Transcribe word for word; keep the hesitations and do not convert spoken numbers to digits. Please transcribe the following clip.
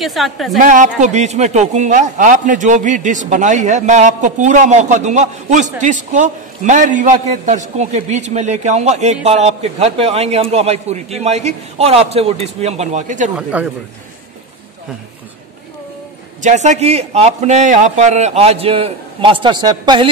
के साथ प्रेजेंट। मैं आपको बीच में टोकूंगा, आपने जो भी डिश बनाई है मैं आपको पूरा मौका दूंगा, उस डिश को मैं रीवा के दर्शकों के बीच में लेके आऊंगा। एक बार आपके घर पे आएंगे हम लोग, हमारी पूरी टीम आएगी और आपसे वो डिश भी हम बनवा के जरूर देंगे। जैसा कि आपने यहाँ पर आज मास्टर शेफ पहली।